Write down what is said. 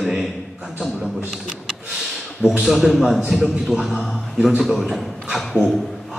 깜짝 놀란 것이 있어요. 목사들만 새벽 기도하나 이런 생각을 좀 갖고,